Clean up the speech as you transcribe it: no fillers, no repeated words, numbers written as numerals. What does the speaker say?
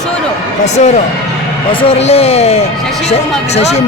ಹೊಸೂರಲ್ಲಿ Shashi.